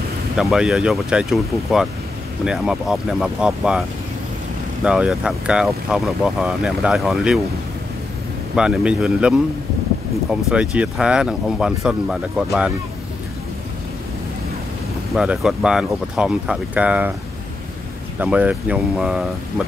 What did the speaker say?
ដើម្បីយកបច្ច័យជូនពួកគាត់ម្នាក់មកប្រអប់ម្នាក់មកប្រអប់បាទដោយថវិកាឧបត្ថម្ភរបស់អ្នកម្ដាយហនលាវបាទអ្នកមីងហឿនលឹមអ៊ំស្រីជាថានិងអ៊ំវ៉ាន់សុនបាទដែលគាត់បានឧបត្ថម្ភថវិកាដើម្បីឲ្យខ្ញុំមក។